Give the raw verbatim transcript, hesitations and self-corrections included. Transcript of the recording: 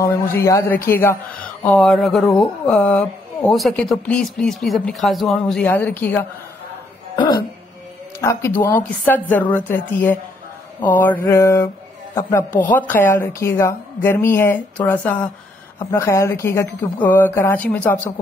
में मुझे याद रखिएगा और अगर हो आ, हो सके तो please please please अपनी खास दुआ में मुझे याद रखिएगा। आपकी दुआओं की सख्त ज़रूरत रहती है और अपना बहुत ख्याल रखिएगा। गर्मी है, थोड़ा सा अपना ख्याल रखिएगा क्योंकि कराची में तो आप सबको।